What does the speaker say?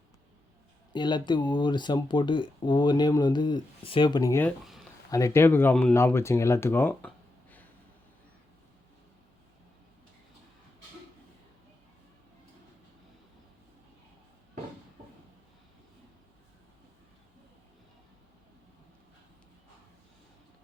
எல்லாத்தையும் ஒவ்வொரு சம் போட்டு ஒவ்வொரு நேமில் வந்து சேவ் பண்ணிங்க. அந்த டேபிள் காலம் ஞாபகம் வச்சுங்க எல்லாத்துக்கும்.